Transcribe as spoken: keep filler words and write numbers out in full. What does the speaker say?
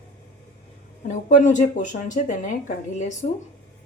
અને ઉપરનું જે પોર્શન છે તેને કાઢી લેશું.